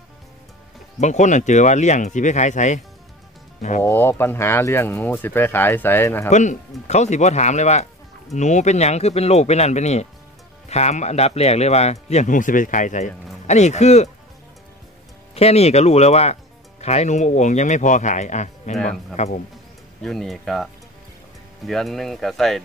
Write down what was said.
บางคนน่ะเจอว่าเลี้ยงสิไปขายไสนะครับ โอ้ ปัญหาเลี้ยงหนูสิไปขายไสนะครับ เพิ่น เขาสิบ่ถามเลยว่า หนูเป็นหยังคือเป็นโรคเป็นนั่นเป็นนี่ ถามอันดับแรกเลยว่าเลี้ยงหนูสิไปขายไส อันนี้คือ แค่นี้ก็รู้แล้วว่า ขายหนูอบโอ่งยังไม่พอขาย อ่ะ แม่นบ่ แม่นครับ ครับผม อยู่นี่ก็เดือนหนึ่งก็ใช้